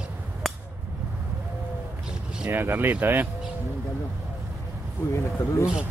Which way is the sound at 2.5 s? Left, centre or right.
Right.